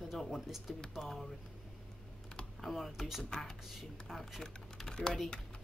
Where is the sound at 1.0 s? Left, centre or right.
Centre.